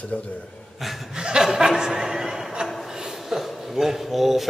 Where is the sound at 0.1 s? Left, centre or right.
Left.